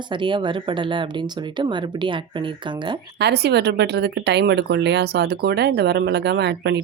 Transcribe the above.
சரியாக வறுபடலை அப்படின்னு சொல்லிட்டு மறுபடியும் ஆட் பண்ணியிருக்காங்க. அரிசி வறுபடுறதுக்கு டைம் எடுக்கும் இல்லையா? ஸோ அது கூட இந்த வரமிளகாவும் ஆட் பண்ணி.